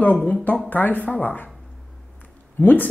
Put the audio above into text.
Algum tocar e falar. Muitos.